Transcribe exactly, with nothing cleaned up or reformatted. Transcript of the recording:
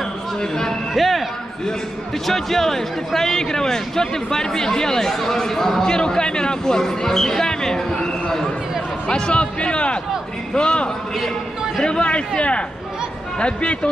Э! Ты что делаешь? Ты проигрываешь. Что ты в борьбе делаешь? Иди руками работай. Руками. Пошел вперед. Ну, взрывайся. Добей.